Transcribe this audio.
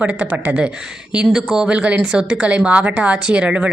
படுத்தப்பட்டது. இந்து கோவில்களின் சொத்துக்களை மாவட்ட ஆட்சியர் அலுவலகம்.